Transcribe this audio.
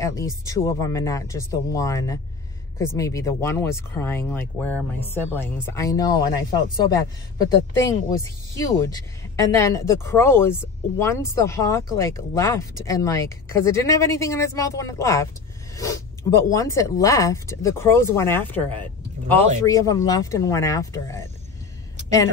At least two of them and not just the one, because maybe the one was crying, like, where are my siblings? I know, and I felt so bad. But the thing was huge. And then the crows, once the hawk like left and like, because it didn't have anything in its mouth when it left, but once it left, the crows went after it. Really? All three of them left and went after it. And